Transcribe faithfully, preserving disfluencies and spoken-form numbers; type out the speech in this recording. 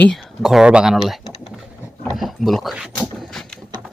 ঘৰৰ বাগানলৈ ব'লক।